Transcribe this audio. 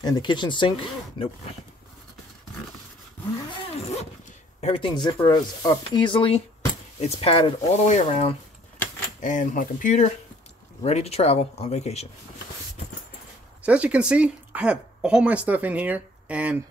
And the kitchen sink, nope. Everything zippers up easily. It's padded all the way around. And my computer, ready to travel on vacation. So as you can see, I have all my stuff in here, and